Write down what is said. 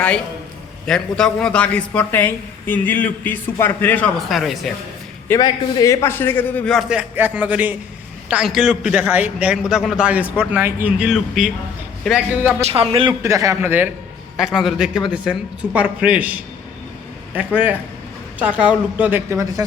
দেখেন, কোথাও কোনো দাগ স্পট নেই, ইঞ্জিন লুকটি সুপার ফ্রেশ অবস্থায় রয়েছে। এবার একটু যদি এই পাশে থেকে যদি ভিউয়ার্স এক নজরই টাঙ্কি লুকটি দেখাই, দেখেন কোথাও কোনো দাগ স্পট নাই, ইঞ্জিন লুকটি। এবার একটু যদি আপনার সামনের লুকটি দেখায় আপনাদের এক নজরে, দেখতে পাচ্ছেন সুপার ফ্রেশ, একবারে চাকাও লুকটাও দেখতে পাচ্ছেন।